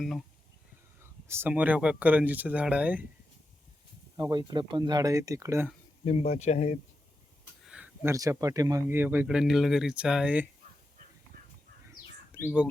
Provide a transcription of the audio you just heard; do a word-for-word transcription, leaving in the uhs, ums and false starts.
समोर हे बघा करंजीचं झाड आहे. हो का, इकडं पण झाड आहेत, इकडं लिंबाचे आहेत. घरच्या पाठीमागे हे बघा, इकडे निलगिरीचं आहे. तुम्ही बघू.